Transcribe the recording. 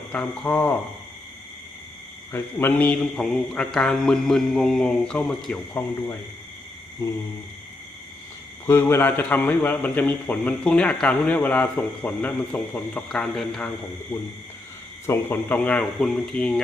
ตามข้อ มันมีของอาการมึนๆงงๆเข้ามาเกี่ยวข้องด้วย คือเวลาจะทำให้มันจะมีผลมันพวกนี้อาการพวกนี้เวลาส่งผลนะมันส่งผลต่อการเดินทางของคุณ ส่งผลต่องานของคุณบางที